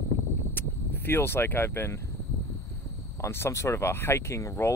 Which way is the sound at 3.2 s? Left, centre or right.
Left.